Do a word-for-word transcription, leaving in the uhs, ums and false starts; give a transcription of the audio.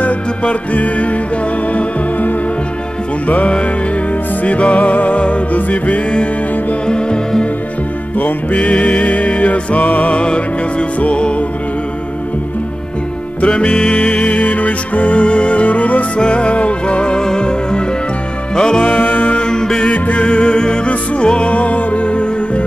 Partidas, fundei cidades e vidas, rompi as arcas e os odres, tremi no escuro da selva, alambique de suor.